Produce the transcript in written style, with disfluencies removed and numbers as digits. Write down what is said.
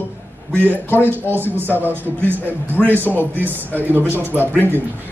We encourage all civil servants to please embrace some of these innovations we are bringing.